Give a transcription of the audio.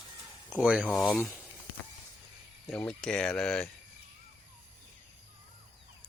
กล้วยหอม ยังไม่แก่เลย